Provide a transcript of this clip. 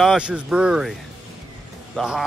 Josh's Brewery, the